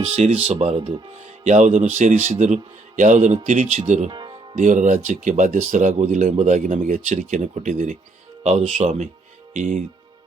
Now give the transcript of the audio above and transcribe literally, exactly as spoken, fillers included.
ಸೇರಿಸಬಾರದು. ಯಾವುದನ್ನು ಸೇರಿಸಿದರೂ, ಯಾವುದನ್ನು ತಿರುಚಿದರೂ ದೇವರ ರಾಜ್ಯಕ್ಕೆ ಬಾಧ್ಯಸ್ಥರಾಗುವುದಿಲ್ಲ ಎಂಬುದಾಗಿ ನಮಗೆ ಎಚ್ಚರಿಕೆಯನ್ನು ಕೊಟ್ಟಿದ್ದೀರಿ. ಹೌದು ಸ್ವಾಮಿ, ಈ.